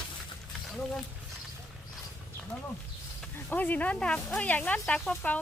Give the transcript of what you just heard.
เอาลงกัน นอนลง โอ้ยสินอนทับเอออยากนอนตักพ่อเปา